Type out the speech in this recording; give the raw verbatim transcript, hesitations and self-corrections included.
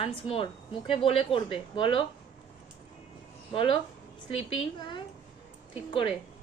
Once more, মুখে বলে করবে। বলো, বলো, স্লিপিং, ঠিক করে।